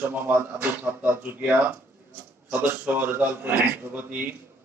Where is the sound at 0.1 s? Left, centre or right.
Right.